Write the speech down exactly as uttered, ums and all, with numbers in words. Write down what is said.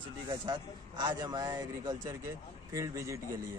University का छात्र। आज हम आए एग्रीकल्चर के फील्ड विजिट के लिए।